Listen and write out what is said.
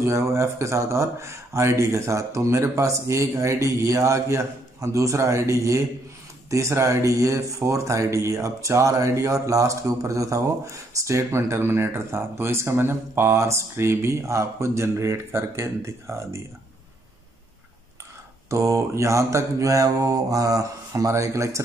जो है वो एफ के साथ और आईडी के साथ। तो मेरे पास एक आईडी ये आ गया, दूसरा आईडी ये, तीसरा आईडी ये, फोर्थ आईडी ये। अब चार आईडी और लास्ट के ऊपर जो था वो स्टेटमेंट टर्मिनेटर था। तो इसका मैंने पार्स ट्री भी आपको जनरेट करके दिखा दिया। तो यहाँ तक जो है वो हमारा एक लेक्चर।